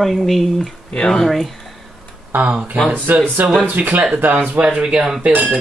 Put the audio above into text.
The greenery. Oh, okay. Well, So once we collect the diamonds, where do we go and build the